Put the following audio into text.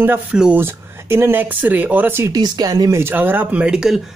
The flows in an X-ray और a CT scan image. अगर आप medical